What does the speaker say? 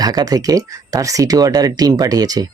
ঢাকা থেকে তার city ওয়াটারের team পাঠিয়েছে।